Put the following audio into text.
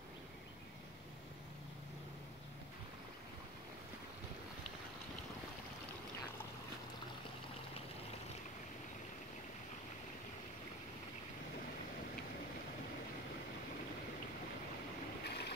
(no speech)